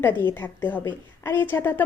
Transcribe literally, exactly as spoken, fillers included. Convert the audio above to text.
দিয়ে থাকতে হবে। আর এই ছাতা তো।